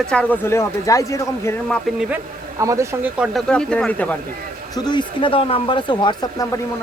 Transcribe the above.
4 গজ হলে হবে। যাই যেরকম ঘেরের মাপের নেবেন আমাদের সঙ্গে কন্ট্যাক্ট করে আপনারা নিতে পারবেন। শুধু স্ক্রিনে দেওয়া নাম্বার আছে, WhatsApp number, imo.